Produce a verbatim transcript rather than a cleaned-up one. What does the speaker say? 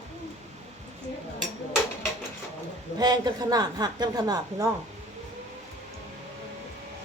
แพงกันขนาดหักกันขนาดพี่น้อง